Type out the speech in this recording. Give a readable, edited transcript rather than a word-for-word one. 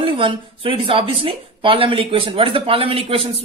Only one. So it is obviously polynomial equation. What is the polynomial equations?